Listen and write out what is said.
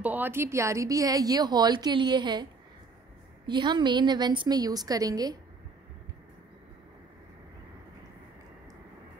बहुत ही प्यारी भी है। ये हॉल के लिए है, ये हम मेन इवेंट्स में यूज़ करेंगे।